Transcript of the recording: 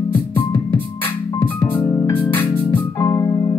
(no speech)